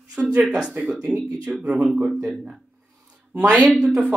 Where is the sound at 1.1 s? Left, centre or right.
Centre.